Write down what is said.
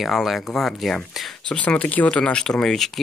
Алая Гвардия. Собственно, вот такие вот у нас штурмовички.